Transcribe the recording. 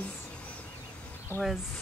Was.